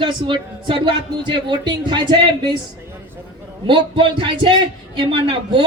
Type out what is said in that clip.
શરૂઆતનું જે વોટિંગ થાય છે, miss mock poll થાય છે, એમાંના.